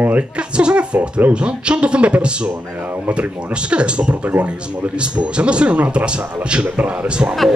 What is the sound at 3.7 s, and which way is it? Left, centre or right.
A man's voice, right.